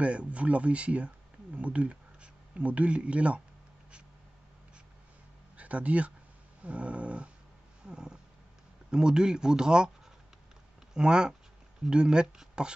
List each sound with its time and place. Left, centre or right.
0.0 s speech: right
5.6 s speech: right
6.6 s dog: right
7.8 s a sound: centre
8.9 s speech: centre
11.0 s speech: centre